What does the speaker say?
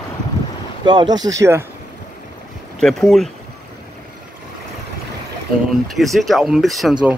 Ja, das ist hier der Pool. Und ihr seht ja auch ein bisschen so.